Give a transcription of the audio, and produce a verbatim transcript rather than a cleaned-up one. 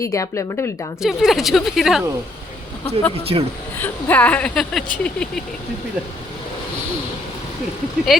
ఈ గ్యాప్లో ఏమంటే వీళ్ళు డాన్స్. చూపిరా, చూపిరా. చేతికి ఇచ్చాడు. ఏ.